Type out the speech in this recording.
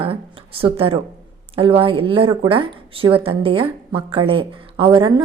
ಸುತರು ಅಲ್ವಾ? ಎಲ್ಲರೂ ಕೂಡ ಶಿವ ತಂದೆಯ ಮಕ್ಕಳೇ. ಅವರನ್ನು.